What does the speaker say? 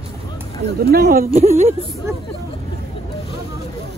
Ang dunaw.